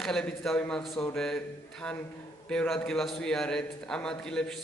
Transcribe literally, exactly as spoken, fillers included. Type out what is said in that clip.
სახელებიც დავიმახსოვრე, თან ბევრ ადგილას ვიარეთ, ამ ადგილებში.